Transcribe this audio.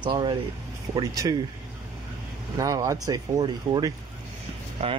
Already. 42. No, I'd say 40. 40? All right.